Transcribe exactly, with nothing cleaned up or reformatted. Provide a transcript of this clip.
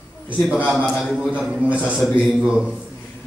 Kasi baka makalimutan ko mga sasabihin ko.